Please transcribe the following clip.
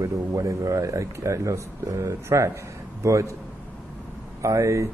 or whatever. I lost track, but I.